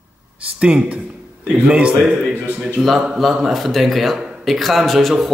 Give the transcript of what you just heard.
Stinkt. Ik wil wel weten wie ik zou snitchen. Laat me even denken, ja. Ik ga hem sowieso.